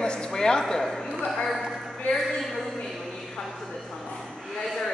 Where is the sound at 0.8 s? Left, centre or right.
Centre.